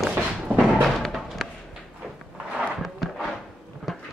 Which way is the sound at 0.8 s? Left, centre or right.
Centre.